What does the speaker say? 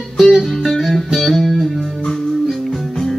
(no speech)